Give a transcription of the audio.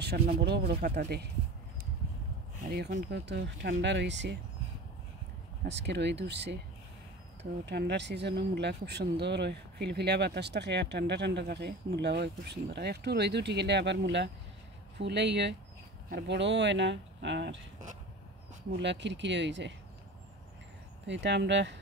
মাশাআল্লাহ, বড় বড় পাতা দেয়। আর এখন তো ঠান্ডা রইছে, আজকে রইদ উঠছে, তো ঠান্ডার সিজনও মূলা খুব সুন্দর হয়, ফিলফিলা বাতাস থাকে আর ঠান্ডা ঠান্ডা থাকে, মূলা হয় খুব সুন্দর। আর একটু রইদ উঠি গেলে আবার মূলা ফুলেই হয়, আর বড়ও হয় না, আর মূলা কিরকিরে হয়ে যায়। তো এটা আমরা।